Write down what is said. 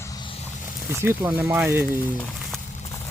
І світла немає, і.